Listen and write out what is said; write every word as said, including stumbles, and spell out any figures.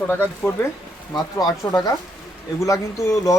টাকা পড়বে, মাত্র আটশো টাকা। এগুলা কিন্তু।